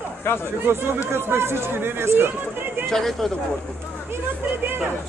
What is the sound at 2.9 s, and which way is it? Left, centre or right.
Speech, centre.